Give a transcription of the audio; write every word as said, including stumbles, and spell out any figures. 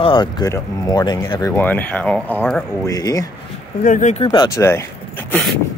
Uh, good morning, everyone. How are we? We've got a great group out today.